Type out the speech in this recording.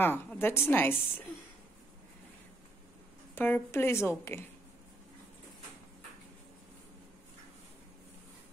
That's nice. Purple is okay.